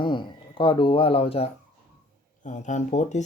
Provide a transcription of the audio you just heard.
ก็ดูว่าเราจะ transpose ที่